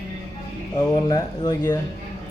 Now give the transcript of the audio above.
അതുപോലെ തന്നെ ഇത് നോക്കിയാൽ.